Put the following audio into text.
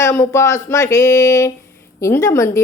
முபாஸ்மகே. இந்த மந்திரம்.